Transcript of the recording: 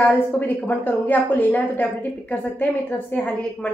यार इसको भी रिकमेंड करूंगी, आपको लेना है तो डेफिनेटली पिक कर सकते हैं, मेरी तरफ से हाईली रिकमेंड।